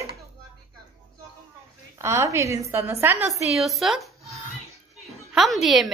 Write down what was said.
Aferin sana. Sen nasıl yiyorsun? Ham diye mi?